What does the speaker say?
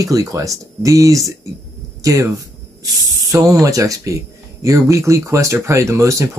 Weekly quest. These give so much XP. Your weekly quests are probably the most important.